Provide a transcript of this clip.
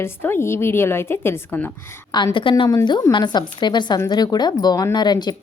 ఈ వీడియోలో అయితే తెలుసుకుందాం. అంతకన్నా ముందు మన సబ్స్క్రైబర్స్ అందరూ కూడా బాగున్నారని చెప్పి.